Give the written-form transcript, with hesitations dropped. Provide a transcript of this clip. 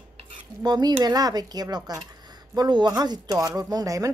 บ่มีเวลาไปเก็บ แล้วก็บ่รู้ว่าเฮาสิจอดรถหม่องใด มัน